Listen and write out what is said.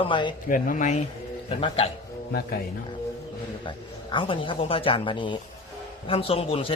ใหม่ เอิ้นมาใหม่ เป็นมาไก่ มาไก่เนาะ เพิ่นอยู่ไกลเอาบัดนี้ครับผมพระอาจารย์บัดนี้ทำทรงบุญเสร็จ